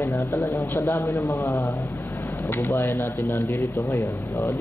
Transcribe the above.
Na talagang sa dami ng mga kababayan natin na nandito ngayon,